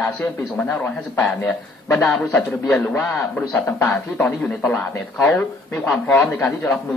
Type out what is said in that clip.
อาเซียนปี 2558 เนี่ยบรรดาบริษัทจดทะเบียนหรือว่าบริษัทต่างๆ ที่ตอนนี้อยู่ในตลาดเนี่ยเขามีความพร้อมในการที่จะรับมือ